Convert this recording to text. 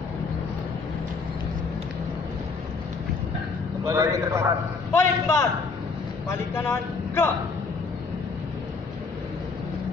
Kembali ke tempat. Balik tempat. Balik kanan, gerak.